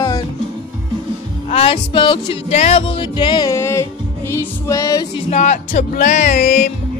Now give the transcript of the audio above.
I spoke to the devil today. He swears he's not to blame.